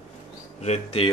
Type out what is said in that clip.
Red Tail.